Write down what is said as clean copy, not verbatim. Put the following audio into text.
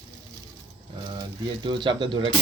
দিয়ে একটু চাপটা ধরে রাখি।